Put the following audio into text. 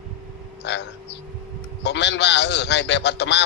บ่แม่นว่าให้แบบอาตมา